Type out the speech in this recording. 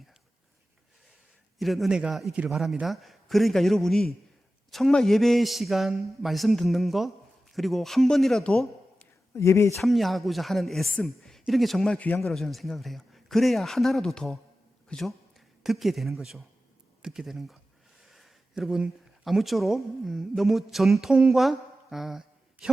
이런 은혜가 있기를 바랍니다. 그러니까 여러분이 정말 예배 시간 말씀 듣는 것, 그리고 한 번이라도 예배에 참여하고자 하는 애씀, 이런 게 정말 귀한 거라고 저는 생각을 해요. 그래야 하나라도 더, 그죠? 듣게 되는 거죠. 듣게 되는 것. 여러분, 아무쪼록 너무 전통과